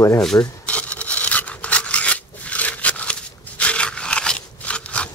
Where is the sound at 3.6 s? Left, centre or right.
Centre.